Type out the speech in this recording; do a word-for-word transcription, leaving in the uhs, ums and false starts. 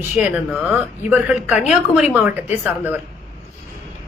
விஷயம் என்னன்னா, இவர்கள் கன்னியாகுமரி மாவட்டத்தை சார்ந்தவர்.